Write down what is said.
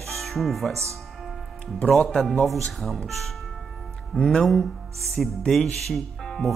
Chuvas, brota novos ramos. Não se deixe morrer.